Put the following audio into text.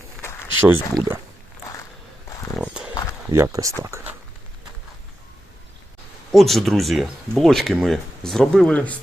Щось буде. От, якось так. Отже, друзі, блочки ми зробили.